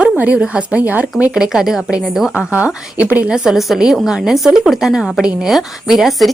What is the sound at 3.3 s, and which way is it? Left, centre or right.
A woman's voice, centre.